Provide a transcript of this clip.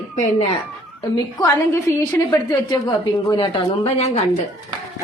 പിന്നെ മിക്കു ആണെങ്കിൽ ഭീഷണിപ്പെടുത്തി വെച്ചേക്കുവാ പിങ്കുവിനെ കേട്ടോ. മുമ്പേ ഞാൻ കണ്ട്.